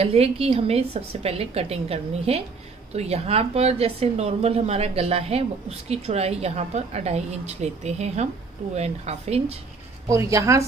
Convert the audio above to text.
गले की हमें सबसे पहले कटिंग करनी है। तो यहाँ पर जैसे नॉर्मल हमारा गला है उसकी चौड़ाई यहाँ पर 2.5 इंच लेते हैं हम, 2.5 इंच। और यहाँ